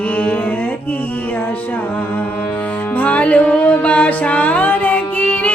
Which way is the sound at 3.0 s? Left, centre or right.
Left.